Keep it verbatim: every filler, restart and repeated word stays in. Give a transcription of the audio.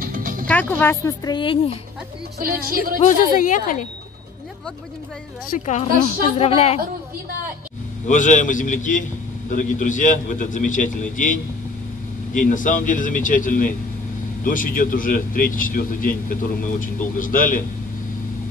Как у вас настроение? Отлично. Ключи Вы уже заехали? Нет, вот будем заезжать. Шикарно. Поздравляю. Уважаемые земляки, дорогие друзья, в этот замечательный день, день на самом деле замечательный, дождь идет уже третий, четвертый день, который мы очень долго ждали.